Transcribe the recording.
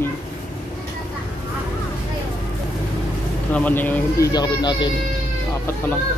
Ito naman yung ikakabit natin. Apat na lang.